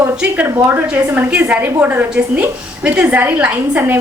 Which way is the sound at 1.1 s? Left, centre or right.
Right.